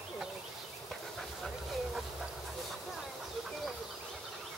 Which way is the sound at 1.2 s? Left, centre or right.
Centre.